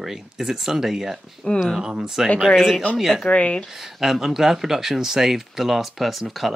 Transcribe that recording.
Is it Sunday yet? I'm saying, like, is it on yet? Agreed. I'm glad production saved the last person of colour.